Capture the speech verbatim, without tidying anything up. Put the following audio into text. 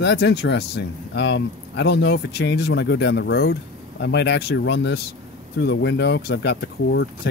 That's interesting. Um, I don't know if it changes when I go down the road. I might actually run this through the window because I've got the cord to take.